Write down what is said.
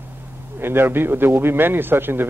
And there will be many such individuals.